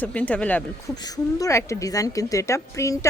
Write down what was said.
কিন্তু অ্যাভেলেবেল। খুব সুন্দর একটা ডিজাইন কিন্তু এটা, প্রিন্টটা।